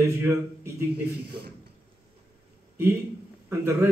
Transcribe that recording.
I dignifica. I, en darrera